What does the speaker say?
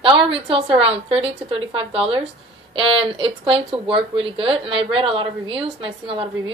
That one retails around $30 to $35, and it's claimed to work really good. And I read a lot of reviews and I've seen a lot of reviews.